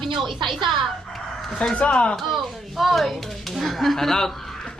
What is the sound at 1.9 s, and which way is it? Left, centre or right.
Speech, left.